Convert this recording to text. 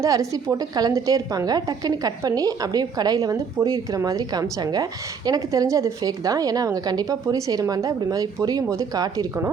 அரிசி போட்டு கலந்துகிட்டே இருப்பாங்க. டக்குன்னு கட் பண்ணி அப்படியே கடாயில் வந்து பொரி இருக்கிற மாதிரி காமிச்சாங்க. எனக்கு தெரிஞ்சு அது ஃபேக் தான். ஏன்னா அவங்க கண்டிப்பாக பொரி செய்கிற மாதிரி இருந்தால் அப்படி மாதிரி பொரியும் போது காட்டியிருக்கணும்.